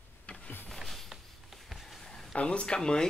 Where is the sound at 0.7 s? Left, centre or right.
Centre.